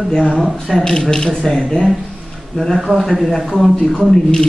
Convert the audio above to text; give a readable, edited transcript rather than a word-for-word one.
Ricordiamo sempre in questa sede la raccolta di racconti Conigli.